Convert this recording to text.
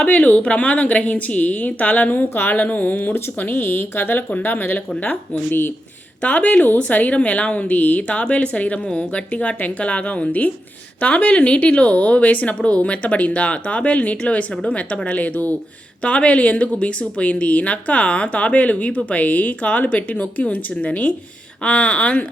తాబేలు ప్రమాదం గ్రహించి తలను కాళ్ళను ముడుచుకొని కదలకుండా మెదలకుండా ఉంది. తాబేలు శరీరం ఎలా ఉంది? తాబేలు శరీరము గట్టిగా టెంకలాగా ఉంది. తాబేలు నీటిలో వేసినప్పుడు మెత్తబడిందా? తాబేలు నీటిలో వేసినప్పుడు మెత్తబడలేదు. తాబేలు ఎందుకు బిగుసుకుపోయింది? నక్క తాబేలు వీపుపై కాలు పెట్టి నొక్కి ఉంచిందని.